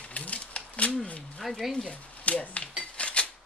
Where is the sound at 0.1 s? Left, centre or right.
Left.